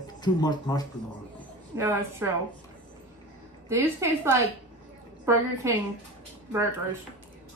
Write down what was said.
Too much mustard on it. Yeah, that's true. These taste like Burger King burgers.